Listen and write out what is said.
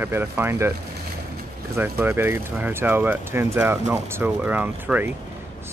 I better find it because I thought I better get to my hotel, but turns out not till around 3.